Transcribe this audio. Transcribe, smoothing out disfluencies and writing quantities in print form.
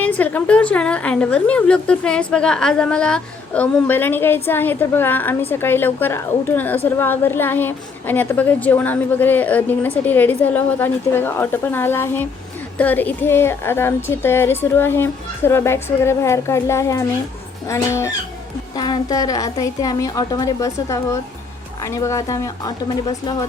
Friends, welcome to our channel and our new vlog. तर friends बघा, आज आम्हाला मुंबईला निघायचं आहे. तर बघा, आम्ही सकाळी लवकर उठून सर्व आवरलं आहे आणि आता बघा, जेवण आम्ही वगैरे निघण्यासाठी रेडी झालो आहोत. आणि इथे बघा, ऑटो पण आला आहे. तर इथे आता आमची तयारी सुरू आहे. सर्व बॅग्स वगैरे बाहेर काढलं आहे आम्ही आणि त्यानंतर आता इथे आम्ही ऑटोमध्ये बसत आहोत. आणि बघा, आता आम्ही ऑटोमध्ये बसलो आहोत.